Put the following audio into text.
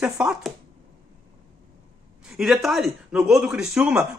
É fato. E detalhe, no gol do Criciúma,